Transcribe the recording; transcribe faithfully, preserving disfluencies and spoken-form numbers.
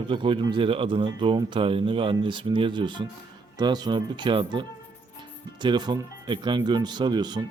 Nokta koyduğumuz yere adını, doğum tarihini ve anne ismini yazıyorsun. Daha sonra bu kağıdı telefon ekran görüntüsü alıyorsun.